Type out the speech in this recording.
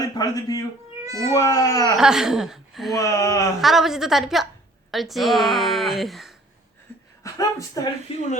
발도 피고. 우와. 우와. 할아버지도 다리 펴. 옳지. 아. 할아버지 다리 피우는.